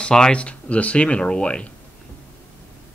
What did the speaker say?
Sized the similar way.